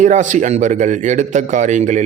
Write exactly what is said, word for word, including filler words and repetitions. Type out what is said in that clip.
ராசி அன்பர்கள் எடுத்த காரியங்களில்.